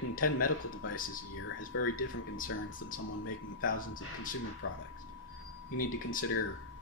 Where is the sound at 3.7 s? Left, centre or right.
Left.